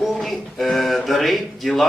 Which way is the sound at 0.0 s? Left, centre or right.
Centre.